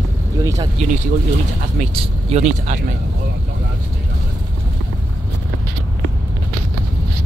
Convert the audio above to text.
You'll need to add meat. You'll need to add meat. I'm not allowed to do that then.